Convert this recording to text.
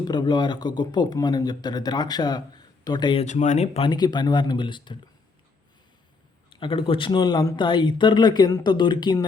ప్రభుల వారు ఒక గొప్ప ఉపమానం చెప్తాడు. ద్రాక్ష తోట యజమాని పనికి పనివారిని పిలుస్తాడు. అక్కడికి వచ్చిన వాళ్ళంతా ఇతరులకు ఎంత దొరికింది.